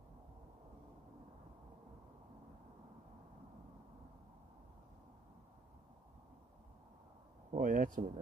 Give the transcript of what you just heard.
Oh, yeah, something.